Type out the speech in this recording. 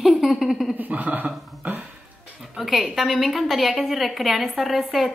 Ok, también me encantaría que si recrean esta receta.